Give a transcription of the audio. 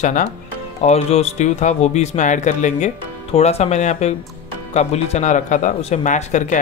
चना और जो स्ट्यू था वो भी इसमें ऐड कर लेंगे। थोड़ा सा मैंने यहाँ पे काबुली चना रखा था, उसे मैश करके।